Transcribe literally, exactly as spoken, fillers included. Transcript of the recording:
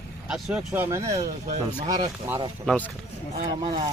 అశోక్ స్వామి అని మహారాష్ట్ర. నమస్కారం. ఆ, మన.